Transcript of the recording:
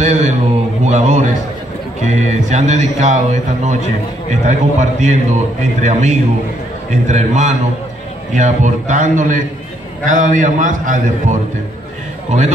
Ustedes, los jugadores que se han dedicado esta noche a estar compartiendo entre amigos, entre hermanos y aportándole cada día más al deporte. Con esto.